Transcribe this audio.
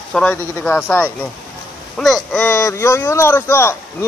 揃えてきてくださいね。ほんで、余裕のある人は2